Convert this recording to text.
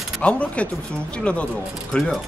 아무렇게 좀 쑥 찔러 넣어도 걸려요.